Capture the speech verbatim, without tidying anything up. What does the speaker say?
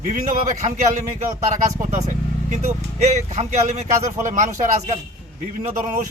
বিভিন্নভাবে খামখেয়ালি তারা কাজ করতেছে, কিন্তু এই খামখেয়ালি কাজের ফলে মানুষের আজকাল বিভিন্ন ধরনের।